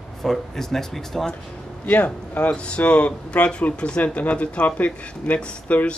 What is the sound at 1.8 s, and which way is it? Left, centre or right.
Speech, left.